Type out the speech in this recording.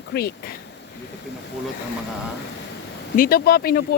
Creek. Dito pinupulot ang mga Dito po pinupulot.